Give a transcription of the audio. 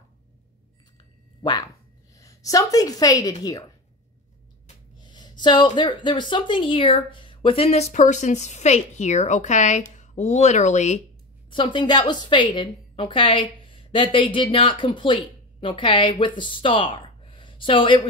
Wow. Something faded here. So there was something here within this person's fate here, okay? Literally, something that was fated, okay, that they did not complete, okay, with the star. So it